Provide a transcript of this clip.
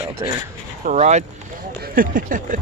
Out there for a ride.